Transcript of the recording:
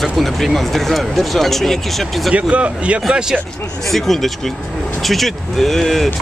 Закони приймав з держави. Так що які ще підзаконні? Яка ще. Секундочку, чуть-чуть.